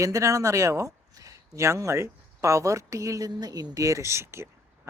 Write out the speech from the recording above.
എന്തിനാണെന്നറിയാമോ? ഞങ്ങൾ പവർട്ടിയിൽ നിന്ന് ഇന്ത്യയെ രക്ഷിക്കും.